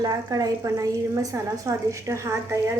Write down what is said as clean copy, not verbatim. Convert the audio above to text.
कढाई पनीर मसाला स्वादिष्ट हा तयार.